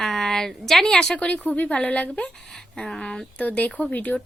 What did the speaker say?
আর জানি আশা করি খুবই ভালো লাগবে। তো দেখো ভিডিওটা।